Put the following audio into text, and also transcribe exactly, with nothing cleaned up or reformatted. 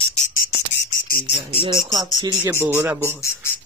ठीक है, ये देखो आप फिर ये बोल रहा है बहुत।